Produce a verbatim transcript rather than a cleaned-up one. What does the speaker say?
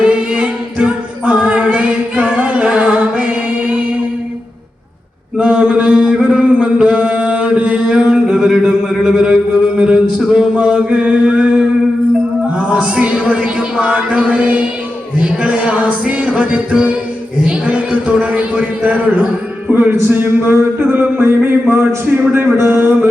என்றும் அடைக்கலமே. நாம் அனைவரும் மன்றாடி ஆண்டவரிடம் அருளுமிரக்கமும் இறைஞ்சுவோமாக. ஆசீர்வதிக்கும் ஆண்டவரே, எங்களை ஆசீர்வதித்து எங்களுக்கு துணை புரிந்தருளும். புகழ்ச்சியும் போற்றுதலும் மகிமையும் மாட்சியும் இடைவிடாமல்.